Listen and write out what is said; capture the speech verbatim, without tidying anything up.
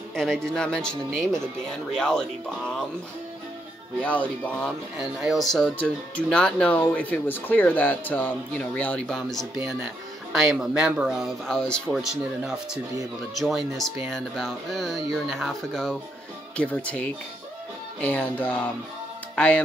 And I did not mention the name of the band, Reality Bomb. Reality Bomb. And I also do, do not know if it was clear that, um, you know, Reality Bomb is a band that I am a member of. I was fortunate enough to be able to join this band about eh, a year and a half ago, give or take. And um, I am.